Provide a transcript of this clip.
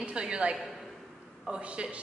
Until you're like, oh shit.